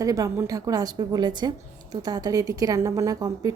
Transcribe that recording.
ব্রাহ্মণ ঠাকুর আসবে বলেছে, তো তাড়াতাড়ি এদিকে রান্নাবান্না কমপ্লিট।